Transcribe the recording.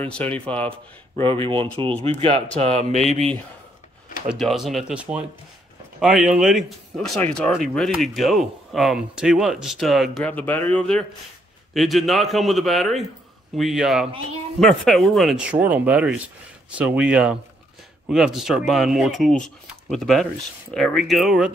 175 Ryobi One tools. We've got maybe a dozen at this point. All right, young lady, looks like it's already ready to go. Tell you what, just grab the battery over there. It did not come with a battery. We, matter of fact, we're running short on batteries, so we're gonna have to start buying more tools with the batteries. There we go, right.